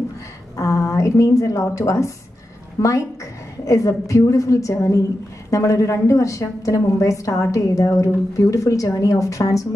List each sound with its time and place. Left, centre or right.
0.6 s a woman's voice: left